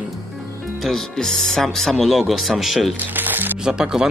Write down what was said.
To jest samo logo, sam szyld. Zapakowane.